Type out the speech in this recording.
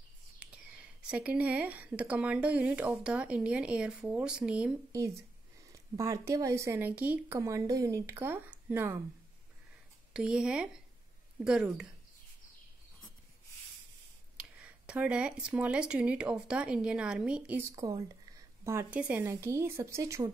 Second है the commando unit of the Indian air force name is. भारतीय वायुसेना की commando unit का नाम, तो ये है गरुड़। थर्ड है smallest unit of the Indian army is called. भारतीय सेना की सबसे छोटी।